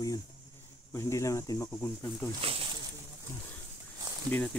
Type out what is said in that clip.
Yun. Pero hindi lang natin makakonfirm, tol. Hindi natin.